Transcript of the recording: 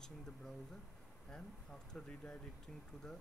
The browser, and after redirecting to the